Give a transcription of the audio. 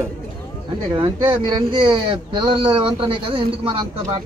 అంతే కదా. అంటే మీరు అనేది పిల్లలు వంటనే కదా, ఎందుకు మరి అంత?